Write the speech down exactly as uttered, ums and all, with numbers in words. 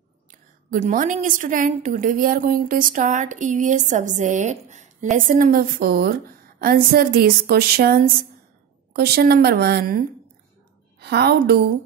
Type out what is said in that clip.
Good morning student. Today we are going to start E V S subject lesson number four. Answer these questions. Question number one. How do